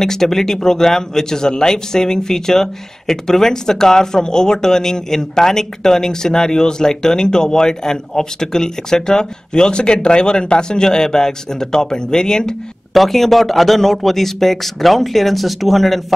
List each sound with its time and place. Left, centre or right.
0.0 s speech: centre
12.9 s a man's voice: centre